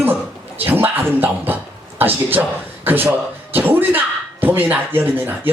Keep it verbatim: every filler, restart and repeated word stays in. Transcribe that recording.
정말 아름다운 법 아시겠죠? 그래서 겨울이나 봄이나 여름이나.